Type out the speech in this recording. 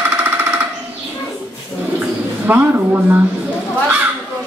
Ворона.